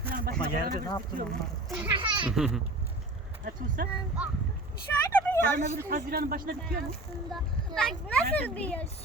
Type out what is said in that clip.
Ama yerde ne yaptın onları? Ha Tuğsa? Şöyle bir Koronavirüs Haziran'ın başında bitiyor mu? Aslında. Bak nasıl bir yarış.